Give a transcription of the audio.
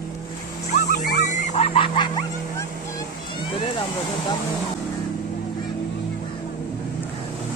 धेरै राम्रो छ, दामी।